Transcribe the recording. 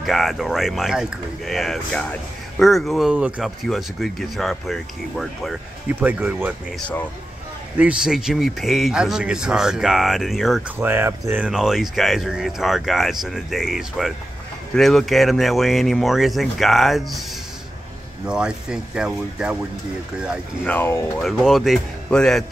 God, though, right, Mike? I agree. Yeah, God. We'll look up to you as a good guitar player, keyboard player. You play good with me, so. They used to say Jimmy Page was a guitar god, and Eric Clapton, and all these guys are guitar gods in the days, but do they look at them that way anymore? You think gods? No, I think that wouldn't be a good idea. No. Well, that.